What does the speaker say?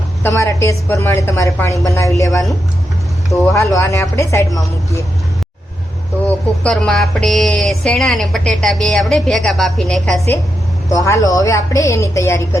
તમારા ટેસ્ટ પ્રમાણે તમારે પાણી બનાવી લેવાનું. તો હાલો, આને આપણે સાઈડમાં મૂકીએ. તો કુકરમાં આપણે શેણા અને બટેટા બે આપણે ભેગા બાફી નાખ્યા છે. તો હાલો, હવે આપણે એની તૈયારી કરીએ.